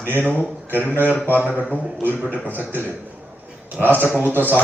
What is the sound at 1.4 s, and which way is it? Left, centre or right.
Speech, right.